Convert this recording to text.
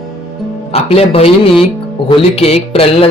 आपल्या बहिणीक होलिकेक प्रल्हाद.